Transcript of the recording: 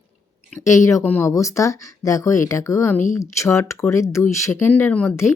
এই রকম অবস্থা। দেখো, এটাকেও আমি ঝট করে 2 সেকেন্ডের মধ্যেই।